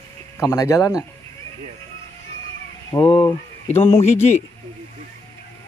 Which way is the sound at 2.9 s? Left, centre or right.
Left.